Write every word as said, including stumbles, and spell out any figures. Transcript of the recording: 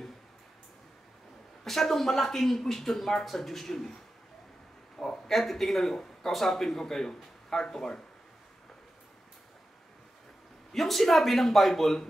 Masyadong malaking question mark sa Diyos yun eh. O, kaya titingnan ko, kausapin ko kayo, heart to heart. Yung sinabi ng Bible,